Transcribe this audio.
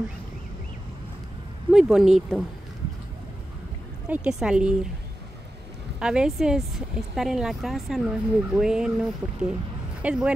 Muy bonito. Hay que salir. A veces estar en la casa no es muy bueno porque es bueno.